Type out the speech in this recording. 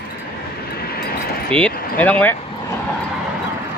ติดไม่ต้องแวะ